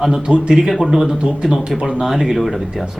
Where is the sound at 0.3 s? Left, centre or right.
Right.